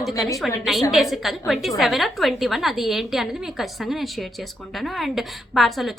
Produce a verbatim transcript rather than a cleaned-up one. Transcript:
అందుకని twenty nine days కాదు, twenty seven or twenty one. అది ఏంటి అనేది మీకు ఖచ్చితంగా నేను షేర్ చేసుకుంటాను. అండ్ బారసాల.